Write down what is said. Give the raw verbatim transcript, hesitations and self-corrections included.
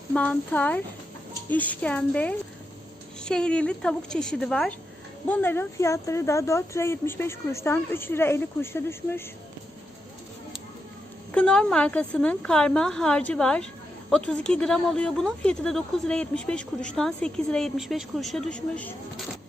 Mantar, işkembe, şehriyeli tavuk çeşidi var. Bunların fiyatları da dört lira yetmiş beş kuruştan üç lira elli kuruşa düşmüş. Knorr markasının karma harcı var. otuz iki gram oluyor. Bunun fiyatı da dokuz lira yetmiş beş kuruştan sekiz lira yetmiş beş kuruşa düşmüş.